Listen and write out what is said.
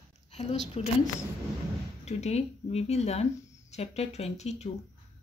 Hello students, today we will learn chapter 22.